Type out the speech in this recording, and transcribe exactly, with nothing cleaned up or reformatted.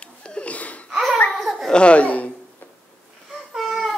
Ai.